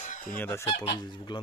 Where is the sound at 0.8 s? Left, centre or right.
Left.